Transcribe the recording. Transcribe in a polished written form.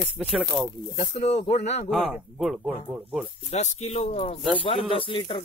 इस पे छिड़काव किया। 10 किलो गुड़ ना? गुड़। हाँ, गुड़ गुड़ गुड़ गुड़। 10 किलो गोबर, 10 लीटर।